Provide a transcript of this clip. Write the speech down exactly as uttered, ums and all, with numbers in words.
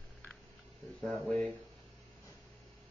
There's that way.